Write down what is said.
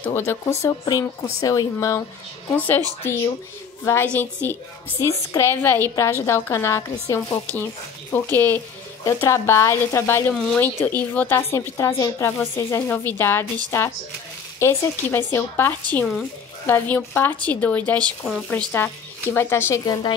Toda, com seu primo, com seu irmão, com seus tios. Vai, gente, se inscreve aí pra ajudar o canal a crescer um pouquinho, porque eu trabalho muito e vou estar sempre trazendo pra vocês as novidades, tá? Esse aqui vai ser o parte 1, vai vir o parte 2 das compras, tá? Que vai estar chegando.